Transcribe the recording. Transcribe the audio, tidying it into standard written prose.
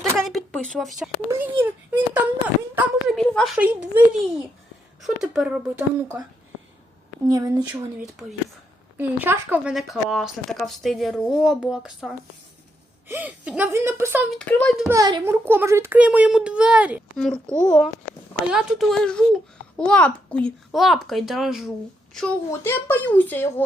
Таке не підписувався. Блін, він там уже біля нашої двері. Що тепер робити? А ну-ка. Ні, він нічого не відповів. Ні, чашка в мене класна, така в стилі Роблокса. Він написав: "Відкривай двері". Мурко, може, відкриємо йому двері? Мурко, а я тут лежу, лапкою дрожу. Чого? Та я боюся його.